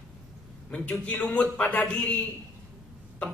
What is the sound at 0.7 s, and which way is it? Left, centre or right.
A man's voice, centre.